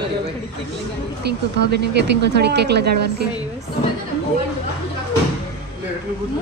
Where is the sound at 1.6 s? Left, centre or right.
Right.